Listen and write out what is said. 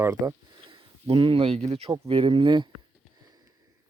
Bununla ilgili çok verimli.